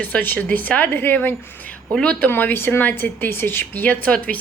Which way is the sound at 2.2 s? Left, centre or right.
Left.